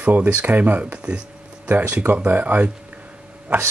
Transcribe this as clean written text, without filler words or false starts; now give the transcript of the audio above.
Before this came up, they actually got there. I